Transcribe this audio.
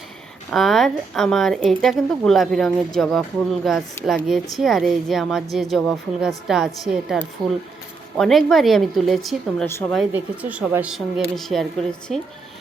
আর আমার এইটা কিন্তু গোলাপি রঙের জবা ফুল গাছ লাগিয়েছি। আর এই যে আমার যে জবা ফুল গাছটা আছে, এটার ফুল অনেকবারই আমি তুলেছি, তোমরা সবাই দেখেছো, সবার সঙ্গে আমি শেয়ার করেছি।